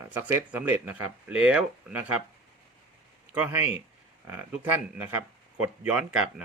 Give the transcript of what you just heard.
Success สำเร็จนะครับ แล้วนะครับ ก็ให้ทุกท่านนะครับ กดย้อนกลับนะ